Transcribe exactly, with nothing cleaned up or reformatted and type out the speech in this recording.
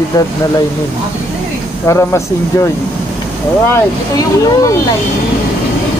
Na lining. Para mas enjoy. Alright. Ito yung lumang lining.